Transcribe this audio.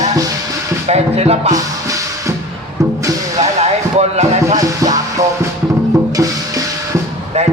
เป็นศิลปะ ที่หลายๆ คนหลายๆท่านอยากชม ใน